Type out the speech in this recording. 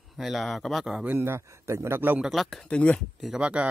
hay là các bác ở bên tỉnh Đắk Nông, Đắk Lắk, Tây Nguyên thì các bác.